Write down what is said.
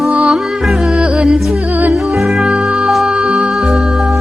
อมรื่นชื่นอุรา